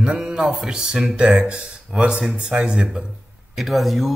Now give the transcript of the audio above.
None of its syntax were synthesizable. It was used